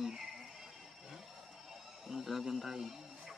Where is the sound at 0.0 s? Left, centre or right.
Centre.